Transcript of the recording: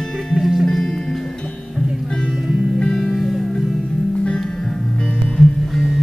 (no speech)